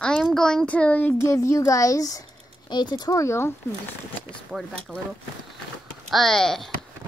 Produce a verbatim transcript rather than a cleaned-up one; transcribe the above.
I am going to give you guys a tutorial. Let me just get this board back a little. Uh.